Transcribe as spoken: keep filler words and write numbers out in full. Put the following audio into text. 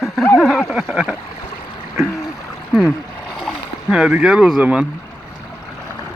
Hadi gel o zaman.